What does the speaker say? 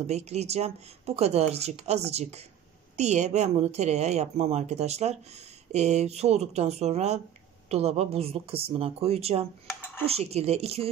Bekleyeceğim. Bu kadarcık azıcık diye ben bunu tereyağı yapmam arkadaşlar. Soğuduktan sonra dolaba buzluk kısmına koyacağım. Bu şekilde 2-3